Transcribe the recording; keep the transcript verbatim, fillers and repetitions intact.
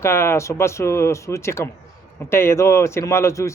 శుభ సూ సూచకం. అంటే ఏదో సినిమాలో చూసి.